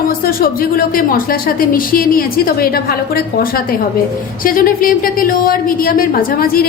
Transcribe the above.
সমস্ত সবজিগুলোকে মশলার সাথে মিশিয়ে নিয়েছি, তবে এটা ভালো করে কষাতে হবে, সেজন্য ফ্লেমটাকে লো আর মিডিয়ামের মাঝামাঝি।